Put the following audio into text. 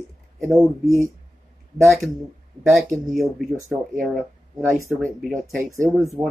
An old back in the old video store era when I used to rent videotapes, there was one.